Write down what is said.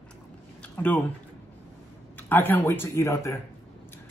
Dude, I can't wait to eat out there.